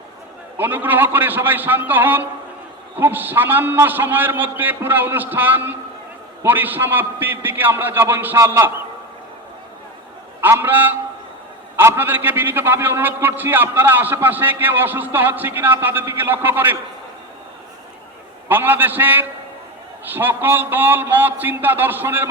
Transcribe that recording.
অনুগ্রহ করে সবাই শান্ত হন। খুব সামান্য সময়ের মধ্যে পুরো অনুষ্ঠান পরিসমাপ্তির দিকে আমরা যাব ইনশাআল্লাহ। আমরা আপনাদেরকে বিনীতভাবে অনুরোধ করছি, আপনারা আশেপাশে কেউ অসুস্থ হচ্ছে কিনা তাদের দিকে লক্ষ্য করেন। বাংলাদেশের সকল দল, মত, চিন্তা, দর্শনের।